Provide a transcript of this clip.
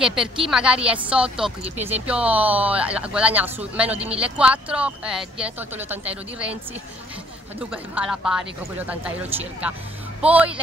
Che per chi magari è sotto, per esempio guadagna su meno di 1.400, viene tolto gli 80 euro di Renzi, dunque va alla pari con quegli 80 euro circa. Poi.